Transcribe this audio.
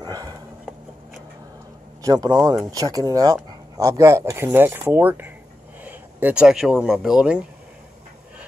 Jumping on and checking it out. I've got a connect for it. It's actually over my building.